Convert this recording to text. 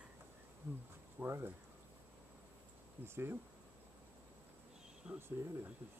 Where are they? You see them? I don't see any. I can.